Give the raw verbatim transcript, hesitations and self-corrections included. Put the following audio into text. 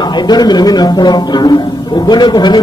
A ye dɔnni minɛ min na fɔlɔ, o bɔlen kɔfɛ ne.